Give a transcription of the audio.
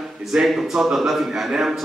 إزاي انت تصدر ده في الاعلام.